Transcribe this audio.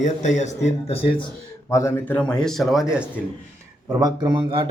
ताई असतील, तसेच माझा मित्र महेश सलवादे असतील. प्रभाग क्रमांक 8.